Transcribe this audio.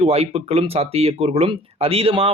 வாய்ப்புகளும் சாத்தியக்கூறுகளும் அதீதமாக.